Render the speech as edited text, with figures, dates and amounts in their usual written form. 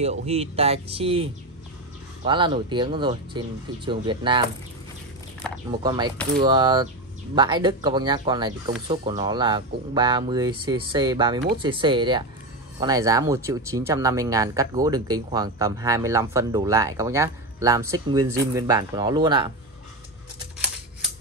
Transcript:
Hiệu Hitachi quá là nổi tiếng rồi trên thị trường Việt Nam. Một con máy cưa bãi Đức các bác nhá. Con này thì công suất của nó là cũng 30cc, 31cc đấy ạ. Con này giá 1.950.000, cắt gỗ đường kính khoảng tầm 25 phân đổ lại các bác nhá. Làm xích nguyên zin nguyên bản của nó luôn ạ.